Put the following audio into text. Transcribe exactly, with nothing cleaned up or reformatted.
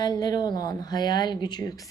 Hayalleri olan, hayal gücü yüksek.